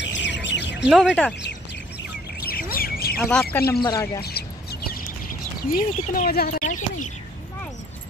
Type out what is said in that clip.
लो बेटा, अब आपका नंबर आ गया। ये कितना मजा आ रहा है कि नहीं?